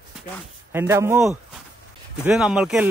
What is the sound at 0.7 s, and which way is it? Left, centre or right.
A man's voice, centre.